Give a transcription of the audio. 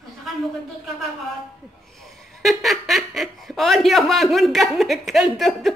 Masakan mau kentut kakak, Kot. Oh, dia bangun karena kentut.